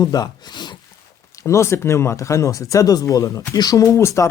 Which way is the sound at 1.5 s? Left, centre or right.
Left.